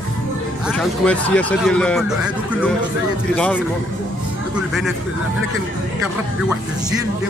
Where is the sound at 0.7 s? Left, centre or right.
Centre.